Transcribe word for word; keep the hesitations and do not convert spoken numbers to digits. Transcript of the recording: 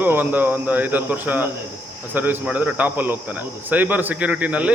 ಒಂದು ಒಂದು ಐದು ಹತ್ತು ವರ್ಷ ಸರ್ವಿಸ್ ಮಾಡಿದ್ರೆ ಟಾಪಲ್ಲಿ ಹೋಗ್ತಾನೆ ಸೈಬರ್ ಸೆಕ್ಯೂರಿಟಿನಲ್ಲಿ.